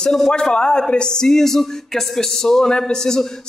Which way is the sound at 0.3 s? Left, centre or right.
Centre.